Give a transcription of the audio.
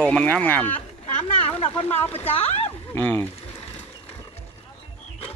มันงามงาม ถามหน้ามันน่ะคนมาเอาประจำ อืม